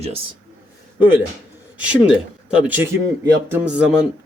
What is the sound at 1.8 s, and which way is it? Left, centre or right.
Speech, centre.